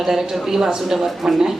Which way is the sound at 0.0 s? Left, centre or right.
Centre.